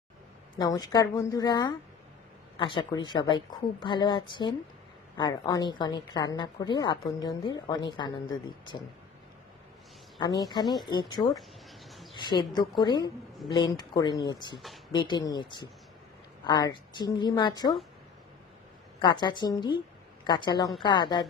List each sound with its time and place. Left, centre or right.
0.6 s a woman's voice: centre
10.2 s a woman's voice: centre
18.9 s a woman's voice: centre